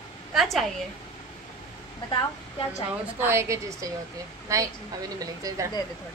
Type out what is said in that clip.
क्या चाहिए बताओ, क्या चाहिए? उसको एक ही चीज चाहिए होती है। नहीं अभी नहीं मिलेगी, चल इधर। दे दे थोड़ा।